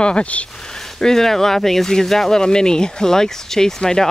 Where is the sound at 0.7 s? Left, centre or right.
Centre.